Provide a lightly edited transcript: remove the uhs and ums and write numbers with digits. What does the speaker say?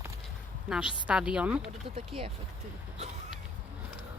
Nasz stadion. Może to taki efekt tylko.